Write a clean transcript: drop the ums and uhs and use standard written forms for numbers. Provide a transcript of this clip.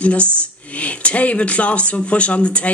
Tablecloths were put on the table.